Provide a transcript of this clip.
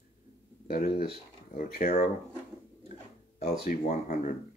That is Lookiero LC100.